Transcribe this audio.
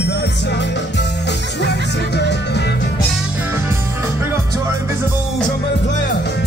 Big up to our invisible trombone player.